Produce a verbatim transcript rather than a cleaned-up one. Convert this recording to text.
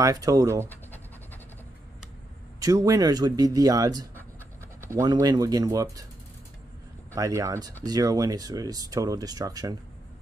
Five total. Two winners would beat the odds. One win would get whooped by the odds. Zero win is, is total destruction.